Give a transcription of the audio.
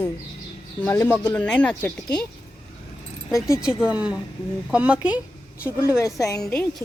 మల్లె మొగ్గలు ఉన్నాయి నా చెట్టుకి. ప్రతి కొమ్మకి చిగుళ్ళు వేసాయండి.